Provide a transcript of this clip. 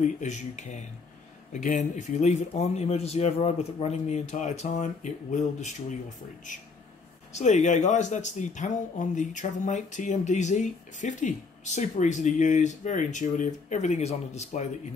As you can. Again, if you leave it on emergency override with it running the entire time, it will destroy your fridge. So there you go, guys. That's the panel on the Travelmate TMDZ50. Super easy to use, very intuitive. Everything is on the display that you